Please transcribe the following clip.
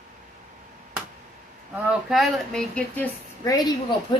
Okay, let me get this ready. We're going to put